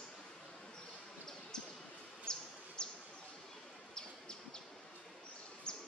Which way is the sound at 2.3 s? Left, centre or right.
Centre.